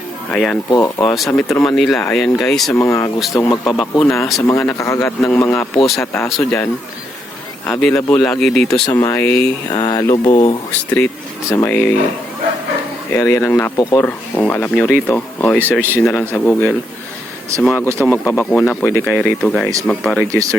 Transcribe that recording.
Ayan po, o, sa Metro Manila. Ayan guys, sa mga gustong magpabakuna, sa mga nakakagat ng mga pusa at aso dyan, available lagi dito sa may Lobo Street, sa may area ng Napocor, kung alam nyo rito, o i-search nyo na lang sa Google. Sa mga gustong magpabakuna, pwede kayo rito guys, magpa-register.